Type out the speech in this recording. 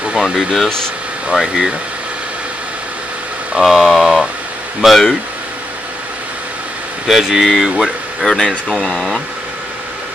We're going to do this right here. Mode. It tells you what everything that's going on.